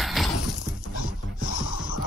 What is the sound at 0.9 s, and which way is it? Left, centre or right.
Dog, left.